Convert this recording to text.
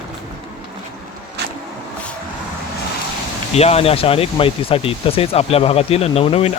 या आणि अशा अनेक माहितीसाठी तसेच आपल्या भागातील नवनवीन.